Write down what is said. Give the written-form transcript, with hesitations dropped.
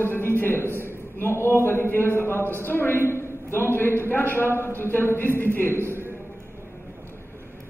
The details. Know all the details about the story. Don't wait to catch up to tell these details.